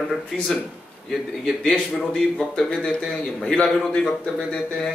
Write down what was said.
Under treason. ये देश विरोधी वक्तव्य देते हैं, ये महिला विरोधी वक्तव्य देते हैं।